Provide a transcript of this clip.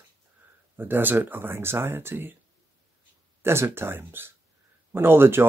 The desert of anxiety. Desert times, when all the joy